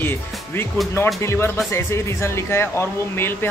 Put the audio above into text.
We could not deliver, बस ऐसे ही reason लिखा है। और वो मेल पे।